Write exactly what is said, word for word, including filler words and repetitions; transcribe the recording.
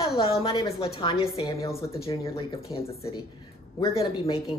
Hello, my name is LaTanya Samuels with the Junior League of Kansas City. We're gonna be making